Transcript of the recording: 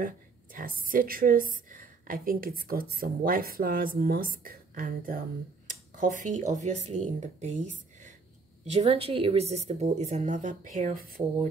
It has citrus. I think it's got some white flowers, musk, and coffee, obviously, in the base. Givenchy Irresistible is another pear forward.